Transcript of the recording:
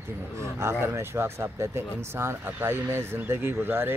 हूँ। आखिर में अशफाक साहब कहते हैं, इंसान अकाई में ज़िंदगी गुजारे।